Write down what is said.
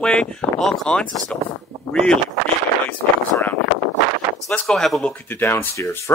Way, all kinds of stuff. Really, really nice views around here. So let's go have a look at the downstairs first.